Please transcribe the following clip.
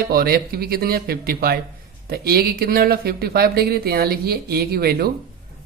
और एफ की भी कितनी है 55। तो ए की कितने वैल्यू 55 डिग्री, तो यहाँ लिखिए ए की वैल्यू।